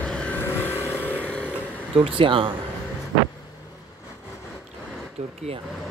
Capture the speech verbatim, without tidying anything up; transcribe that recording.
Turcia. Turquía.